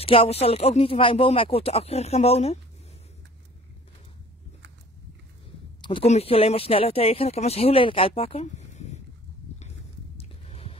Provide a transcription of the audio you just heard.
Als ik jou was, zal ik ook niet in mijn woonwijk Korte Akkeren gaan wonen. Want dan kom ik je alleen maar sneller tegen. Dat kan wel eens heel lelijk uitpakken.